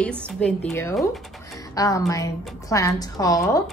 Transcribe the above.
Video, my plant haul.